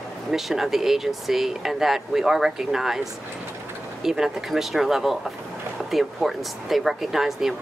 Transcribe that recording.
Mission of the agency, and that we are recognized, even at the commissioner level, of the importance. They recognize the